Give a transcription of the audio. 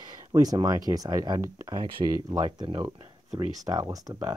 At least in my case, I actually like the Note 3 stylus the best.